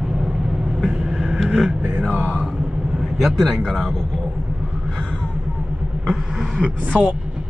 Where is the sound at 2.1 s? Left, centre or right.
Right.